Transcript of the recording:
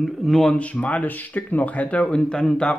nur ein schmales Stück noch hätte und dann da.